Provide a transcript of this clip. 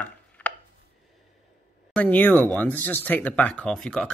The newer ones, let's just take the back off. You've got a